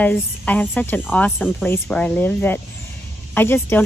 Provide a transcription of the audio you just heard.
I have such an awesome place where I live that I just don't